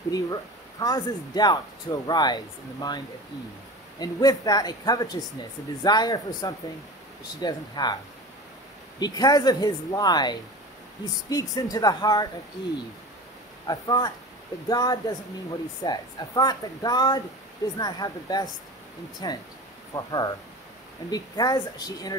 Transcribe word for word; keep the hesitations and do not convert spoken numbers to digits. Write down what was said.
But he causes doubt to arise in the mind of Eve. And with that, a covetousness, a desire for something that she doesn't have. Because of his lie, he speaks into the heart of Eve a thought that God doesn't mean what he says, a thought that God does not have the best intent for her. And because she enters